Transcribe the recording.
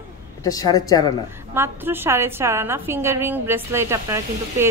এটা 4.5 আনা। মাত্র 4.5 আনা। Finger ring bracelet আপনারা কিন্তু পেয়ে।